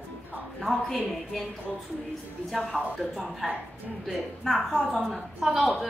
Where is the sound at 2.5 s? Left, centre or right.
Centre.